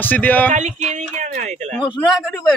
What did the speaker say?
ହସି ଦିଅ। କାଲି କିଣିକି ଆଣିଥିଲା।